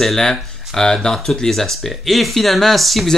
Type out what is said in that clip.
Excellent dans tous les aspects. Et finalement, si vous